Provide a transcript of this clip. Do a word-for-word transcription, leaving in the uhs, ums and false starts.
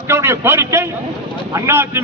மக்களுடைய கோரிக்கை அண்ணா.